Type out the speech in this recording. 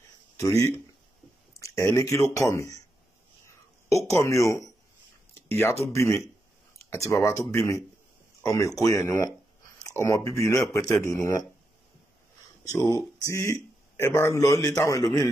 Torí ẹ ní kí ló kàn mí? Ó kàn mí o. Ìyá tó bí mi àti bàbá tó bí mi, ọmọ Èkó yẹn ni wọ́n, ọmọ bíbí inú Ẹ̀pẹ́tẹ̀dó ni wọ́n. So tí ẹ bá ń lọ ilé táwọn ẹlòmíín.